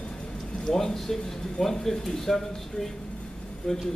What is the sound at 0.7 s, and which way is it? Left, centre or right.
Speech, centre.